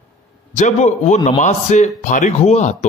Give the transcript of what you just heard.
जब वो नमाज से फारिग हुआ तो।